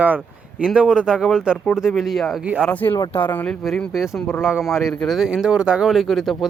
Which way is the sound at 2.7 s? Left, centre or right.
Left.